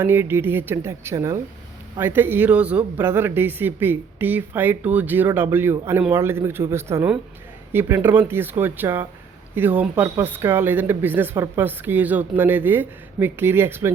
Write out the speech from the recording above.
DTH and tech channel. అయితే ఈరోజు brother DCP T520W అనే మోడల్ అయితే మీకు చూపిస్తాను. ఈ ప్రింటర్ మనం తీసుకోవచ్చా, ఇది హోమ్ పర్పస్కా లేదంటే బిజినెస్ పర్పస్కి యూజ్ అవుతుంది అనేది మీకు క్లియర్గా ఎక్స్ప్లెయిన్.